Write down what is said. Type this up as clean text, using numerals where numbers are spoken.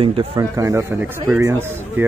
Different kind of an experience here.